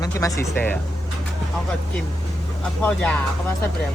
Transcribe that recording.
มันที่มาสีแสบ เอาก็กินอ่ะพ่อยาเขามาใส่เปรีย